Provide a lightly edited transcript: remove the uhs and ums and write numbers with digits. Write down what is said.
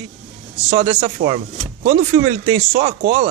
Só dessa forma. Quando o filme ele tem só a cola,